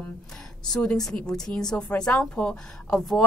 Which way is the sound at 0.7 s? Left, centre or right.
Centre.